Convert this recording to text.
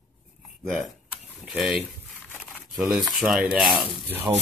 That, okay. So let's try it out. The whole